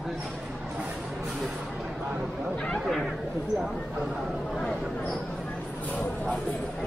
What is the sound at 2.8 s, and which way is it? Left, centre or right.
Speech, centre.